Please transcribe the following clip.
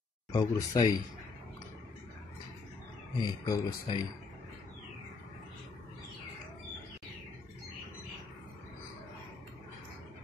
ពកឫស្សីនេះពកឫស្សី។